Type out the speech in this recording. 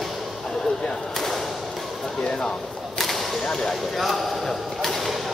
啊，无够啥？啊，今日吼，今日未来过。